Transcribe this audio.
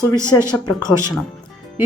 സുവിശേഷ പ്രഘോഷണം.